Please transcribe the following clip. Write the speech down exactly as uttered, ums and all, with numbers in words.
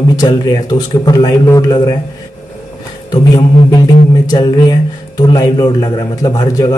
अभी चल रहे हैं तो उसके ऊपर लाइव लोड लग रहा है। तो अभी हम बिल्डिंग में चल रहे हैं तो लाइव लोड लग रहा है, मतलब हर जगह।